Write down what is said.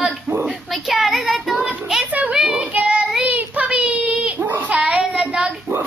My cat is a dog. It's a wiggly puppy. My cat is a dog.